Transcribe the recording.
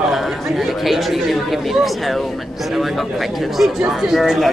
And occasionally they would give me lifts home, and so I got quite close to them.